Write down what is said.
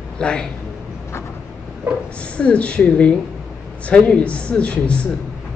来，4取0乘以4取4。